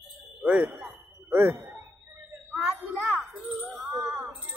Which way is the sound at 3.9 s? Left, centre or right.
Right.